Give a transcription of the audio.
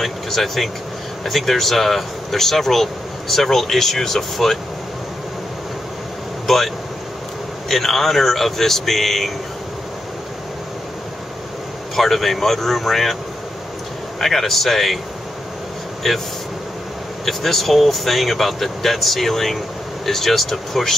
Because I think there's several issues afoot, but in honor of this being part of a Mudroom rant, I gotta say, if this whole thing about the debt ceiling is just to push